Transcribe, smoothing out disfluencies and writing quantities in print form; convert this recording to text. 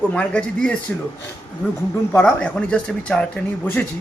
ও মায়ের কাছে দিয়ে এসেছিলো, তুমি ঘুম টুম পাড়াও। এখনই জাস্ট আমি চাটা নিয়ে বসেছি।